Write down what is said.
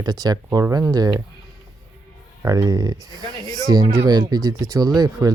এটা চেক করবেন যে গাড়ি সিএনজি বা এলপিজিতে চললে ফুয়েল।